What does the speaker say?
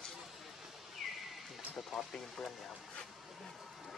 ទៅថតទីនពឿនយ៉ា។